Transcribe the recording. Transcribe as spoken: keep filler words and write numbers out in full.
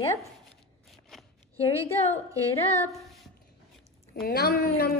Yep. Here you go. Eat up. Nom nom.